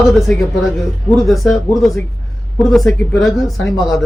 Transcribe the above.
ராகு தசைக்கு பிறகு குரு தசை, குரு தசைக்கு பிறகு சனி மகாதசை.